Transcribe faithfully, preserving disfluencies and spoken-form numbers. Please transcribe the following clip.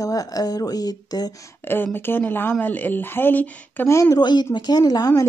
سواء رؤية مكان العمل الحالي، كمان رؤية مكان العمل.